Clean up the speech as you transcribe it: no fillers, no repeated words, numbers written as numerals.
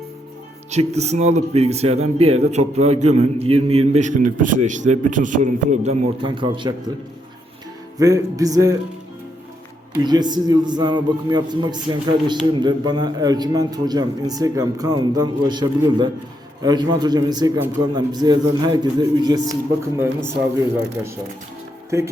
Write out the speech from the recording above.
Çıktısını alıp bilgisayardan bir yerde toprağa gömün. 20-25 günlük bir süreçte bütün sorun problem ortadan kalkacaktır. Ve bize ücretsiz yıldızname bakımı yaptırmak isteyen kardeşlerim de bana Ercüment Hocam Instagram kanalından ulaşabilirler. Ercüment Hocam Instagram kanalından bize yazan herkese ücretsiz bakımlarını sağlıyoruz arkadaşlar. Tek